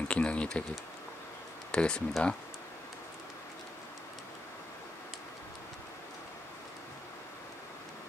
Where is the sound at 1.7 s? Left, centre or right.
Centre.